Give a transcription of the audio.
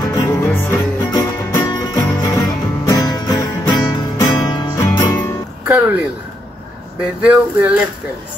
Por você. Carolina, Bedeu Lefteris.